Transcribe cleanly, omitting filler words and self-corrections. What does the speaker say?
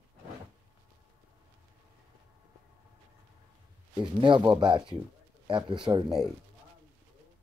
It's never about you after a certain age.